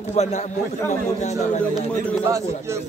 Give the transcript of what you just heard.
Kuba na munaana.